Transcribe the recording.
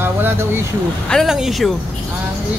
Wala daw issue. Ano lang issue? Ang